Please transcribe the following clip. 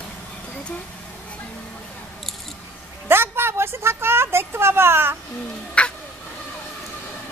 ঠিক আছে। দেখবা, বসে থাকো, দেখতে পাবা।